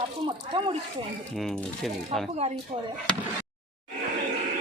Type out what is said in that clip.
పప్పు మొత్తం ఉడికిపోయింది. ఉడికింది. పప్పు కరిగిపోలే.